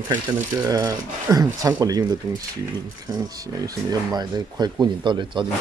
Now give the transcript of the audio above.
看一下那个餐馆里用的东西，看一下有什么要买的，快过年到了，找点。